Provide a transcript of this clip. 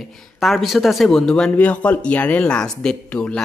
তাৰপিছত আছে বন্ধু বান্ধৱীসকল, ইয়াৰে লাষ্ট ডেটটো।